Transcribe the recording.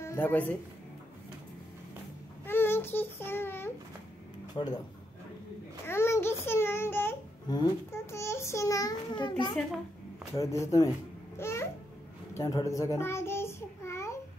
দাও কইছি। ছোড় দাও। হুম, ঠোঁটে দিছে না। ঠোঁটে দিছো তুমি? কেন ঠোঁটে দিছো কেন?